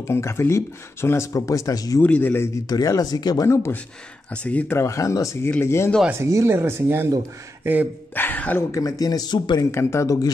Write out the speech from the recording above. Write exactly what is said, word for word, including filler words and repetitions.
Con Café Lib son las propuestas Yuri de la editorial, así que bueno, pues a seguir trabajando, a seguir leyendo, a seguirle reseñando. Eh, algo que me tiene súper encantado.